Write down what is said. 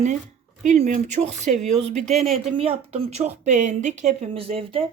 Bilmiyorum, çok seviyoruz. Bir denedim, yaptım, çok beğendik hepimiz evde.